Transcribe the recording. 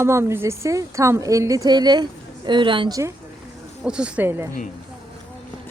Hamam Müzesi tam 50 TL, öğrenci 30 TL.